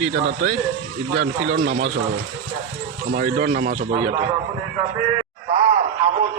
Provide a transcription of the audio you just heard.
এতিয়া তাতে ঈদগাহ ফিল্ডৰ নামাজ হ'ব, আমাৰ ঈদৰ নামাজ হ'ব ইয়াতে।